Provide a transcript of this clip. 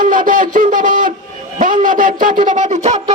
বাংলাদেশ জিন্দাবাদ, বাংলাদেশ জাতীয়তাবাদী ছাত্র।